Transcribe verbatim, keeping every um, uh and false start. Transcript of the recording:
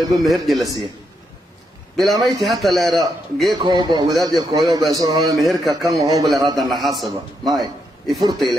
Meherji la siiya bilaamayti hata leera geekooba wadaadya kooyo beesada meherka kan hooba leerada naxasaba maay ifurtay.